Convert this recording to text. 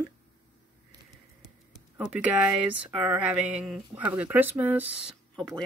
Hope you guys are have a good Christmas. Hopefully.